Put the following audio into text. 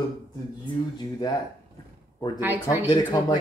Did you do that? Or did it come like